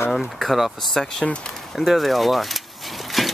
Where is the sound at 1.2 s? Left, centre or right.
Centre.